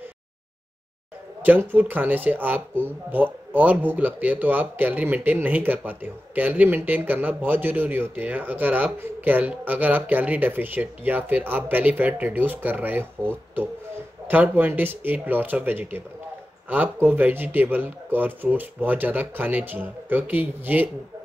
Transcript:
Junk food खाने से आपको और भूख लगती है तो आप कैलोरी मेंटेन नहीं कर पाते हो। कैलोरी मेंटेन करना बहुत ज़रूरी होती है अगर आप कैलोरी डेफिशिएंट या फिर आप belly fat reduce कर रहे हो तो। Third point is eat lots of vegetable. आपको वेजिटेबल और फ्रूट्स बहुत ज़्यादा खाने चाहिए क्योंकि ये।